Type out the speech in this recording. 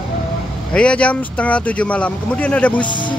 Iya, jam 6:30 malam. Kemudian ada bus.